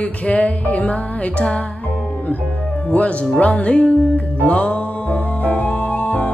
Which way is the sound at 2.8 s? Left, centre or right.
Left.